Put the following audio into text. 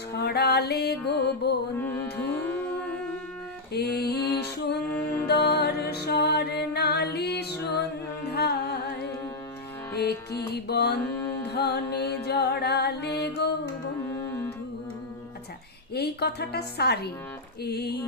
ছড়ালে গো বন্ধু এই সুন্দর স্বর্ণালী সন্ধ্যায়, একই বন্ধনে জড়ালে গো বন্ধু। আচ্ছা, এই কথাটা সারে, এই।